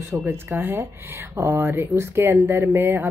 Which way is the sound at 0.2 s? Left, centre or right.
Right.